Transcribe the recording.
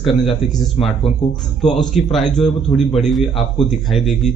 करने जाते हैं किसी स्मार्टफोन को तो उसकी प्राइस जो है वो थोड़ी बढ़ी हुई आपको दिखाई देगी।